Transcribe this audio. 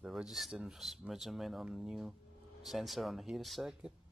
The resistance measurement on new sensor on the heater circuit.